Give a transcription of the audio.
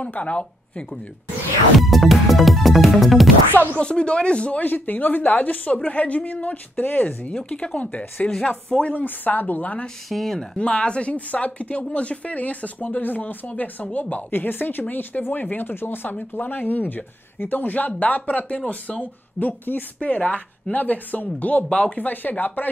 No canal, vem comigo. Salve, consumidores! Hoje tem novidades sobre o Redmi Note 13. E o que que acontece? Ele já foi lançado lá na China, mas a gente sabe que tem algumas diferenças quando eles lançam a versão global. E recentemente teve um evento de lançamento lá na Índia, então já dá para ter noção do que esperar na versão global que vai chegar pra